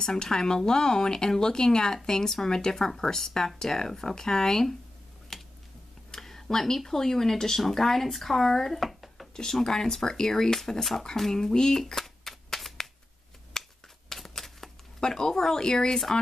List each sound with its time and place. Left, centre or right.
0.0 s speech: centre
5.3 s typing: centre
6.1 s speech: centre
9.3 s speech: centre
11.9 s shuffling cards: centre
13.5 s finger snapping: centre
15.0 s speech: centre